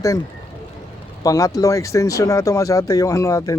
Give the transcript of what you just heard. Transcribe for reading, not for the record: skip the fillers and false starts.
Pangatlong extension na ito mga ate, yung ano natin.